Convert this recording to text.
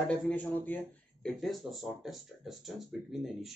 Definition होती है? It is the shortest distance between the initial.